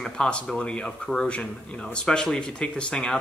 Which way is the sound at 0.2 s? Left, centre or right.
Centre.